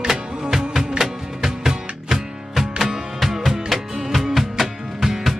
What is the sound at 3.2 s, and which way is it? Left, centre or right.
Music, centre.